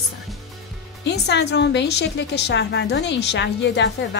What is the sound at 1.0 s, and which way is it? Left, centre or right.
A woman's voice, left.